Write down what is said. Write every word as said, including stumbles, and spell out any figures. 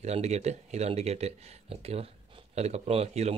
இது அண்டு கேட்டு, இது அண்டு கேட்டு, ஓகேவா? அதுக்கப்புறம் இதில்.